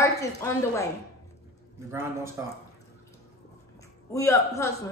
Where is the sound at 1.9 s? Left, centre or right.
Centre.